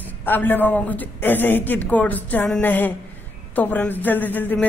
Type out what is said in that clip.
आप लोगों को कुछ ऐसे ही चीट कोड्स जानने हैं तो फ्रेंड्स जल्दी जल्दी।